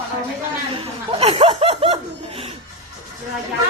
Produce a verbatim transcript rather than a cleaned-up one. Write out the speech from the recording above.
ไม่ได้